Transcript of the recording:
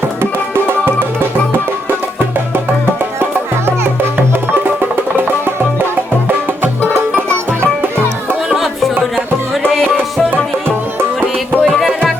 কোন অপসরা করে সন্ধি তোরে কইরা।